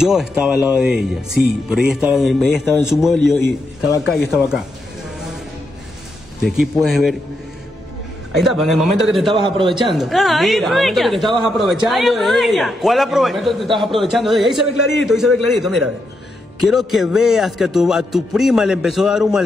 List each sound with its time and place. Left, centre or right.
0.0 s speech: centre
6.4 s speech: centre
8.5 s speech: centre
9.3 s a man's voice: centre
9.9 s speech: centre